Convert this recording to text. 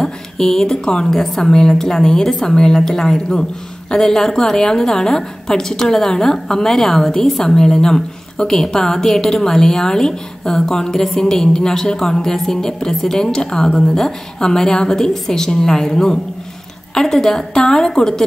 ഏത് കോൺഗ്രസ് സമ്മേളനത്തിലാണ്, ഏത് സമ്മേളനത്തിലായിരുന്നു? അതെല്ലാവർക്കും അറിയാവുന്നതാണ്, പഠിച്ചിട്ടുള്ളതാണ്, അമരാവതി സമ്മേളനം. ഓക്കെ, അപ്പോൾ ആദ്യമായിട്ടൊരു മലയാളി കോൺഗ്രസിൻ്റെ, ഇന്ത്യൻ നാഷണൽ കോൺഗ്രസിൻ്റെ പ്രസിഡന്റ് ആകുന്നത് അമരാവതി സെഷനിലായിരുന്നു. അടുത്തത്, താഴെ കൊടുത്തിരിക്കുന്ന